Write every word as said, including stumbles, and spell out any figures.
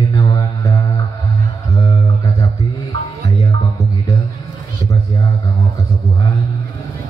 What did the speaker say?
Dina Wanda eh, kacapi aya Bambung Hideung spesial kanggo kasepuhan.